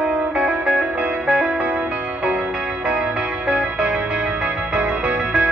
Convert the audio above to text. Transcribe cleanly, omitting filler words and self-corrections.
(no speech)